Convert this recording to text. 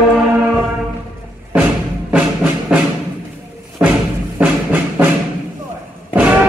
(no speech)